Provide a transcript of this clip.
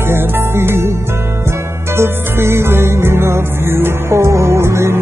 Can't feel the feeling of you holding.